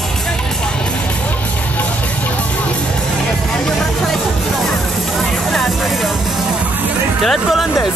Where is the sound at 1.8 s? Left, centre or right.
Left.